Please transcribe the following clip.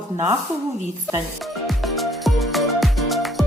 Однакову відстань.